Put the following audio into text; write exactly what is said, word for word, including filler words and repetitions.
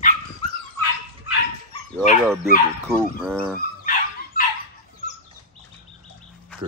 Yo, I gotta build this coop, man.